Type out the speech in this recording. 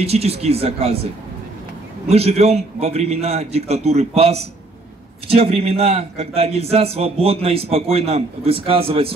Политические заказы. Мы живем во времена диктатуры ПАС, в те времена, когда нельзя свободно и спокойно высказывать.